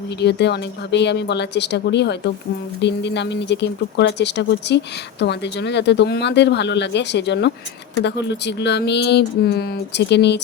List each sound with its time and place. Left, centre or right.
0.2 s speech: left